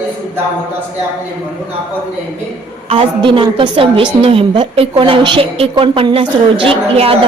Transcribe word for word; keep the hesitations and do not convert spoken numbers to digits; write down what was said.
सुद्धा होत असते आपली, म्हणून आपण नेहमी आज दिनांक सव्वीस नोव्हेंबर एकोणावीसशे एकोणपन्नास रोजी या.